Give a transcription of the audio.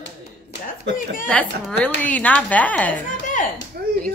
That's pretty good. That's really not bad. That's not bad.